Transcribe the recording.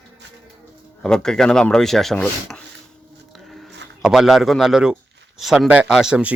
അതൊക്കെയാണ് നമ്മുടെ വിശേഷങ്ങൾ. അപ്പോൾ എല്ലാവർക്കും നല്ലൊരു സൺഡേ ആശംസിക്കുന്നു.